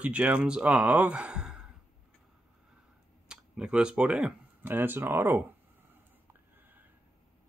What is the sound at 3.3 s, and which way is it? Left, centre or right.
Speech, centre.